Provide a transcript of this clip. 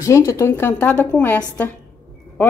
Gente, eu tô encantada com esta.